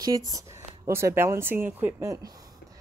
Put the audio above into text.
Kids, also balancing equipment.